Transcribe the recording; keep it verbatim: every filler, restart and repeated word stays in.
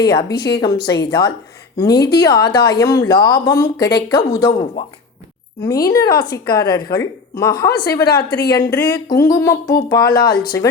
அபிஷேகம் செய்தால் நிதி ஆதாயம், லாபம் கிடைக்க உதவுவார். மீனராசிக்காரர்கள் மகா சிவராத்திரி அன்று குங்குமப்பூ பாலால் சிவன்.